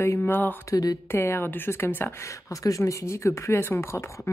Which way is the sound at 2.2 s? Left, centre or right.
Left.